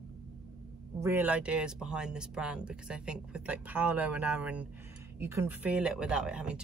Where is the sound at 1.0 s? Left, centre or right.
Centre.